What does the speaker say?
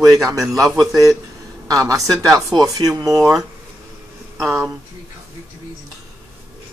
Wig. I'm in love with it. I sent out for a few more.